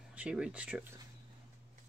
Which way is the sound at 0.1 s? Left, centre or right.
Centre.